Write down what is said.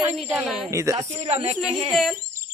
Ni del.